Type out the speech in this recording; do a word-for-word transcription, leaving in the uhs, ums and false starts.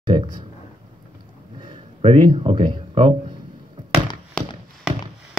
Effect. Ready? Okay, go.